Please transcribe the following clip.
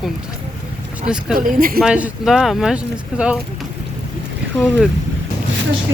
Секунд. Не сказала. Майже, да, майже не сказала хвилин.